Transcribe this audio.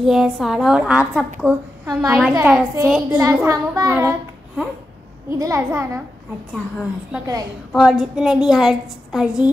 है सारा और आप सबको हमारी तरफ से ईद उल अज़हा मुबारक। है ईद उल अज़हा ना? अच्छा हाँ, बकरा ईद। और जितने भी हजी।